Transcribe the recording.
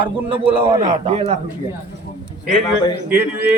અર્ગુનને બોલાવવાના હતા. 2 લાખ રૂપિયા. એ રહ્યું.